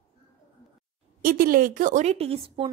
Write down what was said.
ഇതിലേക്ക് 1 ടീസ്പൂൺ.